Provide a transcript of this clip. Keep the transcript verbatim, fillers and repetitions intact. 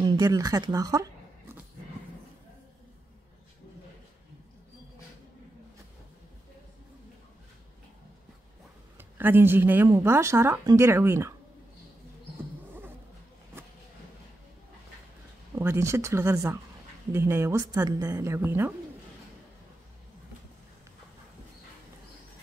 ندير الخيط الآخر. غادي نجي هنايا مباشرة ندير عوينه، وغادي نشد في الغرزه اللي هنايا وسط هاد العوينة.